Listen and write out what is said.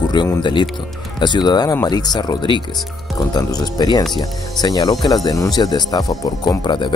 Incurrió en un delito. La ciudadana Marixa Rodríguez, contando su experiencia, señaló que las denuncias de estafa por compra de